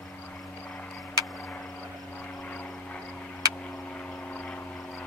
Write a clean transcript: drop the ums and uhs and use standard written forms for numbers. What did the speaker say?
(no speech)